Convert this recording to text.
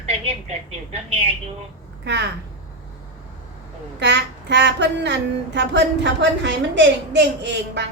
แต่เว้นก็ถืกนำแม่อยู่ ค่ะ เออ กะถ้าเพิ่นให้มันเด้งเด้งเองบาง